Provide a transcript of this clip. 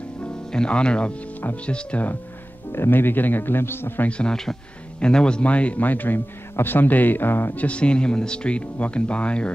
In honor of just maybe getting a glimpse of Frank Sinatra. And that was my dream of someday just seeing him in the street walking by.